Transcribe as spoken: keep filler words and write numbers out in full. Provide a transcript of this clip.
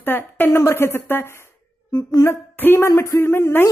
है, ten number खेल सकता है, three man midfield में नहीं।